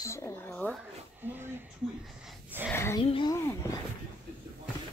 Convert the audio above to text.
So, I'm home.